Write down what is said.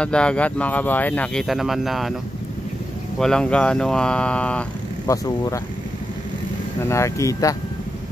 Dagat mga kabayan, nakita naman na ano, walang gaano basura na nakita.